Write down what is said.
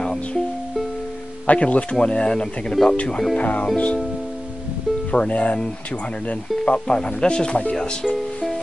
I can lift one end. I'm thinking about 200 pounds for an end, 200 in, about 500. That's just my guess.